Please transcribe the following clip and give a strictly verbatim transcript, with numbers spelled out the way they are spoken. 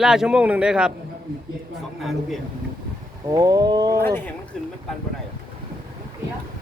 ลาชั่วโมงหนึ่งได้ครับ สองหนาลูกพี่ โอ้ ถ้าในแห่งมันขึ้นมันปันบ่ได้